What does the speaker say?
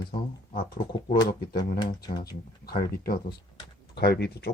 그래서 앞으로 코 부러졌기 때문에 제가 지금 갈비도.